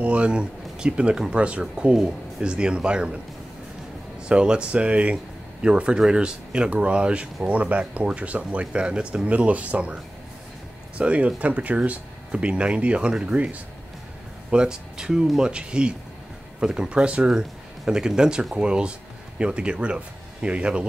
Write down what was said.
On keeping the compressor cool is the environment. So let's say your refrigerator's in a garage or on a back porch or something like that, and it's the middle of summer. So, you know, temperatures could be 90, 100 degrees. Well, that's too much heat for the compressor and the condenser coils, you know, to get rid of. You know, you have a